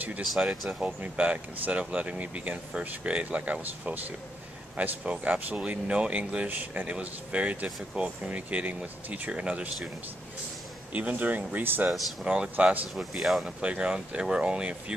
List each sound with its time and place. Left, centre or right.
0.2 s speech: centre
0.7 s speech: right
10.9 s speech: right
11.6 s speech: right
12.6 s speech: right
12.9 s speech: centre
13.6 s speech: right